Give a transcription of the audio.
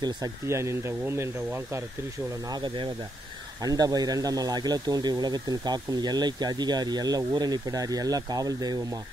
சக்தியாய் நின்ற ஓம் என்ற ஓங்கார திரிசூல நாக தேவதை அண்டபை ரெண்டமல் அகில தோன்றிய உலகத்தின் காக்கும் எல்லைக்கு அதிகாரி, எல்லா ஊரணி பிடாரி, எல்லா காவல் தெய்வமா.